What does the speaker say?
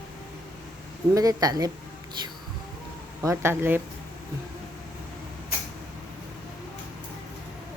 ไม่ได้ตัดเล็บ เพราะตัดเล็บ